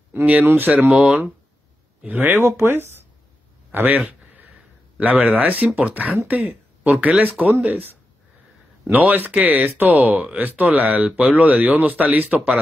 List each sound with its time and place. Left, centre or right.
0.1 s speech: right
2.0 s speech: right
2.3 s speech: right
3.7 s speech: right
8.9 s speech: right